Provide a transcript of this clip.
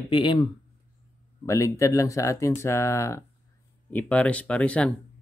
PM. Baligtad lang sa atin sa ipares-parisan.